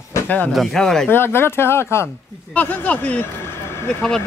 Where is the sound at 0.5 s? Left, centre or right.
Centre.